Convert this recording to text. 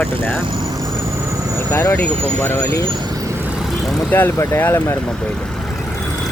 கருவடி குப்பம் போகிற வழி, முத்தியால்பேட்டை ஏழமேரம்மன் கோயில்.